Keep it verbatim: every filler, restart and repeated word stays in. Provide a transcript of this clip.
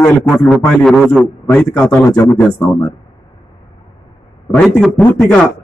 వేల కోట్ల రూపాయలు ఈ రోజు రైతు ఖాతాలో జమ చేస్తా ఉన్నారు. రైతుకి పూర్తిగా.